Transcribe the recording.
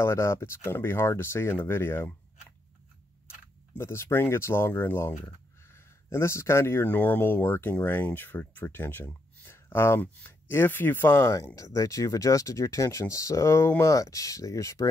It up. It's going to be hard to see in the video, but the spring gets longer and longer. And this is kind of your normal working range for tension. If you find that you've adjusted your tension so much that your spring